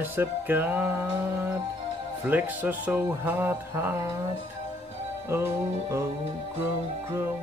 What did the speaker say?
Bicep guard, flexor so hard, hard. Oh, oh, grow, grow.